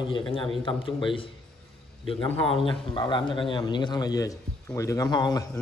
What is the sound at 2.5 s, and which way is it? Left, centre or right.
A man's voice, centre.